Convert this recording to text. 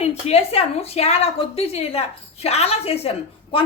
నేను చేశాను, చాలా కొద్ది చేయలే, చాలా చేశాను.